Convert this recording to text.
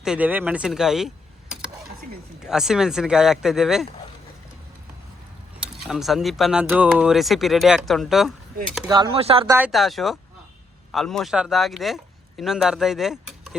ಇದ್ದೇವೆ ಮೆಣಸಿನಕಾಯಿ, ಹಸಿ ಮೆಣಸಿನಕಾಯಿ ಹಾಕ್ತಾ ಇದ್ದೇವೆ. ನಮ್ಮ ಸಂದೀಪನದ್ದು ರೆಸಿಪಿ ರೆಡಿ ಆಗ್ತಾ ಉಂಟು. ಈಗ ಆಲ್ಮೋಸ್ಟ್ ಅರ್ಧ ಆಯ್ತಾ ಆಶು? ಆಲ್ಮೋಸ್ಟ್ ಅರ್ಧ ಆಗಿದೆ, ಇನ್ನೊಂದು ಅರ್ಧ ಇದೆ.